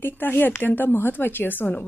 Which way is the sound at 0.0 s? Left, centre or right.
Left.